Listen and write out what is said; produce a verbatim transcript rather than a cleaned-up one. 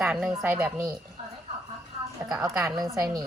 ก้านหนึ่งใส่แบบนี้ แล้วก็เอาก้านหนึ่งใส่นี่